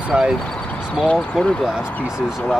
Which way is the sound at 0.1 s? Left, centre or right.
Right.